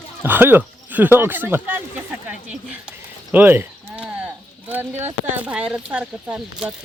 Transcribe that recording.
अयो. कालच्या सकाळचे. होय. हा, 2 दिवस बाहेरच सारखं चालत जात.